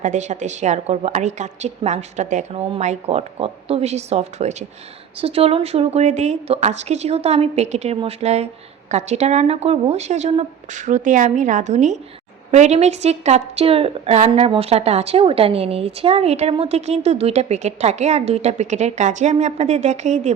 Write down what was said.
আপনাদের সাথে শেয়ার করব। আর এই কাচ্চির মাংসটা দেখেন, ও মাই গড, কত বেশি সফট হয়েছে। সো চলুন শুরু করে দিই। তো আজকে যেহেতু আমি প্যাকেটের মশলায় কাচ্চিটা রান্না করব, সেজন্য শুরুতে আমি রাঁধুনি রেডিমিক্স যে কাচ্চির রান্নার মশলাটা আছে ওটা নিয়ে নিয়েছি। আর এটার মধ্যে কিন্তু দুইটা প্যাকেট থাকে, আর দুইটা প্যাকেটের কাজে আমি আপনাদের দেখাই দেব।